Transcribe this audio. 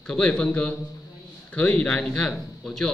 可不可以分割？可以。来，你看，我就。